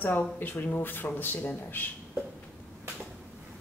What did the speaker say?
Is removed from the cylinders.